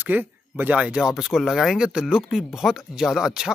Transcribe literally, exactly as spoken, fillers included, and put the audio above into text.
के बजाय जब आप इसको लगाएंगे तो लुक भी बहुत ज़्यादा अच्छा।